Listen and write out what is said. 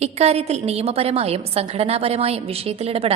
ഇക്കാര്യത്തിൽ നിയമപരമായും സംഘടനാപരമായും വിഷയത്തിലിടപെടാൻ.